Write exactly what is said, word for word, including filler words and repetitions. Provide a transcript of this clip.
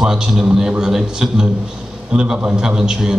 Watching in the neighborhood. I sit in the, I live up on Coventry. And